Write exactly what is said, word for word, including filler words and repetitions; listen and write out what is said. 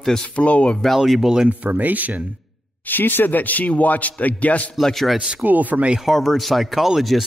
This flow of valuable information. She said that she watched a guest lecture at school from a Harvard psychologist.